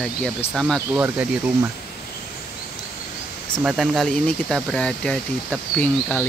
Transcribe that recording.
Bahagia bersama keluarga di rumah. Kesempatan kali ini kita berada di tebing Kali.